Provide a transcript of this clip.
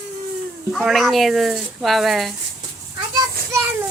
ഉണങ്ങിയത് വാവേ.